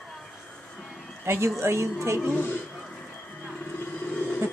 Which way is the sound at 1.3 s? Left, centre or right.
Right.